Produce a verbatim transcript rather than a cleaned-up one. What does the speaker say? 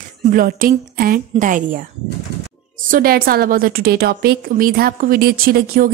Bloating and diarrhoea. So that's all about the today topic. उम्मीद है आपको video अच्छी लगी होगी।